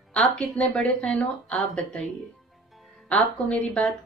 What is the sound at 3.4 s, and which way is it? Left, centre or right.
Speech, centre.